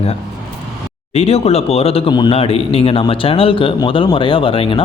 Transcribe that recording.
வீடியோக்குள்ளே போகிறதுக்கு முன்னாடி நீங்கள் நம்ம சேனலுக்கு முதல் முறையாக வர்றீங்கன்னா